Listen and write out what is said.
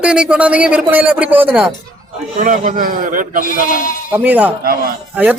இன்னைக்கு கொண்டாந்தீங்க, விற்பனையில எப்படி போகுதுண்ணா? இப்போலாம் கொஞ்சம் ரேட் கம்மி தானே. கம்மி தான். ஆமாம்.